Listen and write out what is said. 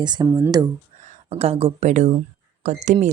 చేసే ముందు ఒక గుప్పెడు కొత్తిమీర.